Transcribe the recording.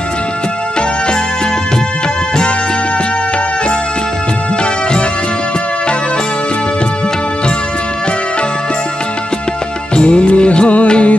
Nini hoi.